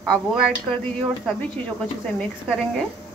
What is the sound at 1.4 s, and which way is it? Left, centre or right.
Speech, centre.